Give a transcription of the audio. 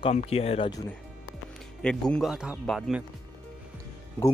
काम किया है राजू ने। एक गूंगा था, बाद में।